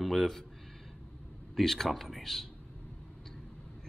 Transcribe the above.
With these companies.